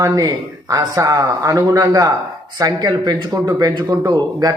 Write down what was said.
అనుగుణంగా సంఖ్యలు పెంచుకుంటూ పెంచుకుంటూ గత